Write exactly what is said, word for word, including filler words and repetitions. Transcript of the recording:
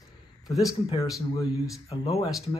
For this comparison, we'll use a low estimate.